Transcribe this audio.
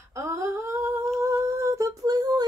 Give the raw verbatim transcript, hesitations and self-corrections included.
Oh, the blue.